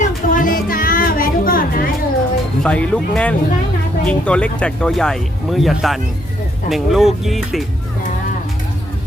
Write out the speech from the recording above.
ตัวเลยจ้า แวะดูก่อนได้เลย ใส่ลูกแน่น ยิงตัวเล็กแจกตัวใหญ่ มืออย่าสั่นหนึ่งลูก20 จ้า